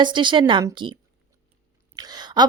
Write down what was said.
জাস্টিসের নাম কি?